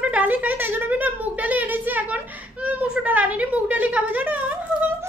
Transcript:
ডালই খাই, তাই জন্য আমি না মুগ ডালই এনেছি। এখন মুসুর ডাল আনিনি, মুগ ডালই খাবো জানো।